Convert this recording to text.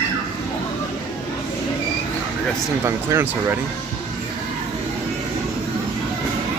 I guess things on clearance already.